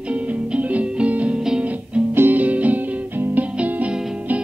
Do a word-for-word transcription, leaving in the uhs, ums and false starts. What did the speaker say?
(no speech)